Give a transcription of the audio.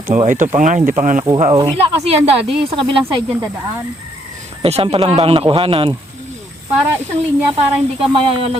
Oh, ito pa nga, hindi pa nga nakuha oh. Kabila kasi yan, Daddy. Sa kabilang side yan dadaan. Eh, saan pa lang ba ang nakuhanan? Para isang linya, para hindi ka.